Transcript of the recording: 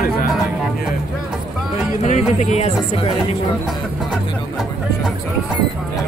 I don't even think he has a cigarette anymore.